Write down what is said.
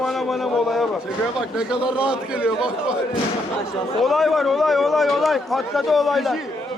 Anam anam, olaya bak. Şefeye bak ne kadar rahat geliyor, bak bak. Olay var, olay olay olay. Patladı olaylar.